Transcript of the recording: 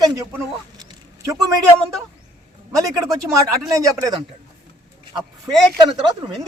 అని చెప్పు, నువ్వు చెప్పు మీడియా ముందు. మళ్ళీ ఇక్కడికి వచ్చి మాట అటు నేను చెప్పలేదు అంటాడు. ఆ ఫేక్ అన్న తర్వాత నువ్వు ఎందుకు?